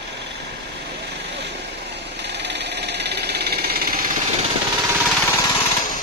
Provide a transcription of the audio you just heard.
(no speech)